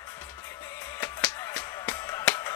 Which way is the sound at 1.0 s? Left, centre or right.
Centre.